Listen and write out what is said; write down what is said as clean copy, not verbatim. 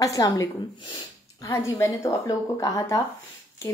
अस्सलाम वालेकुम। हाँ जी, मैंने तो आप लोगों को कहा था कि।